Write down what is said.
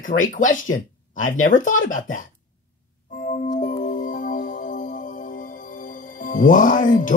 Great question. I've never thought about that. Why